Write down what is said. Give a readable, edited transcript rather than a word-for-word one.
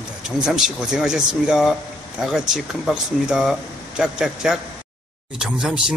정삼씨 고생하셨습니다. 다 같이 큰 박수입니다. 짝짝짝. 정삼씨는.